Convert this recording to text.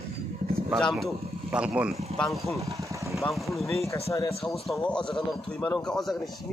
Jamthung. Bangphung. Bangphung. Bangphung hinwi kaisa rest house tongo, o jaga norok thui mano, hwnkhe o jaga ni simi.